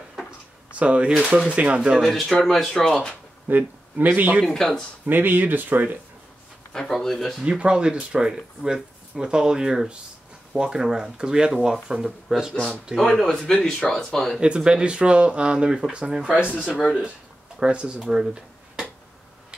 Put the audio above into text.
So he was focusing on Dylan. And they destroyed my straw. Maybe you cunts. Maybe you destroyed it. I probably did. You probably destroyed it with all yours walking around, because we had to walk from the restaurant to here. Oh wait, no, it's a bendy straw. It's fine. It's a bendy straw. Let me focus on him. Crisis averted. Crisis averted.